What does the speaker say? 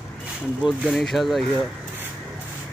And both Ganeshas are here.